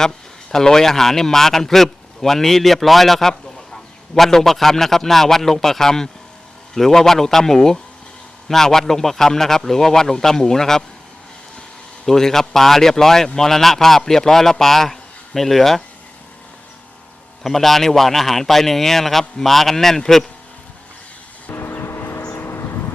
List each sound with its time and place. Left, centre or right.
0.5 s a man's voice: centre
12.0 s speech: centre
17.4 s speech: centre
21.5 s vehicle: left
22.3 s a sound: left